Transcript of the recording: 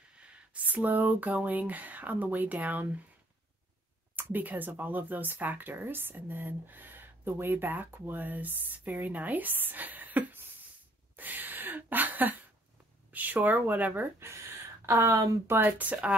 slow going on the way down because of all of those factors. And then the way back was very nice. Sure, whatever. But